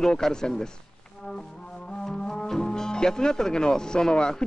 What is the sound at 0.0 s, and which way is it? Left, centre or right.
Speech, centre.